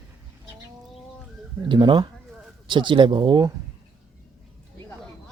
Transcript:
ဒီမှာနော်ချက်ကြည့်လိုက်ပါဦး။